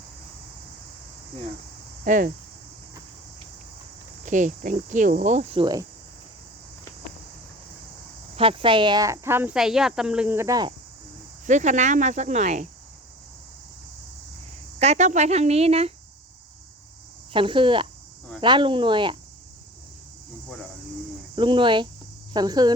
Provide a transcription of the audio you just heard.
เนี่ย เออ โอเค thank you โอ้ สวย ผัดใส่ ทำใส่ยอดตำลึงก็ได้ ซื้อคะน้ามาสักหน่อย กายต้องไปทางนี้นะ สันคืออะ ทำไม ร้านลุงนวยอะ ลุงพจน์เหรอ ลุงนวย ลุงนวย สันคือ